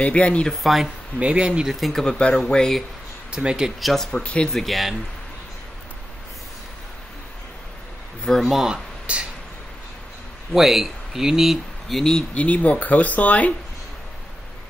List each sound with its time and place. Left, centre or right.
0.0 s speech: left
0.5 s speech: centre
1.2 s speech: right
1.7 s speech: centre
2.0 s speech: left
3.3 s speech: centre
3.8 s speech: centre
4.2 s speech: centre
4.5 s speech: centre
8.3 s speech: centre
9.1 s speech: right
10.5 s speech: centre
12.0 s speech: centre
12.4 s speech: left